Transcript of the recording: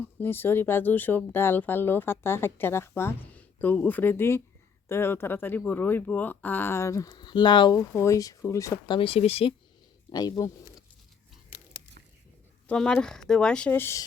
নিচর বাজু সব ডাল ফালো ফাতা খাইটা রাখবা, তো উপরে দি তো তাড়াতাড়ি বড় হইব আর লাউ হই ফুল সবটা বেশি বেশি আইব। তো আমার দেওয়া শেষ।